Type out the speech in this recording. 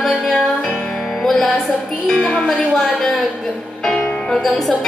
Niya mula sa pinakamaliwanag hanggang sa